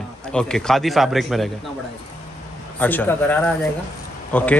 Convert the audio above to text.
Okay, khadi fabric में रहेगा। इतना बड़ा है। अच्छा। का गरारा आ जाएगा। ओके।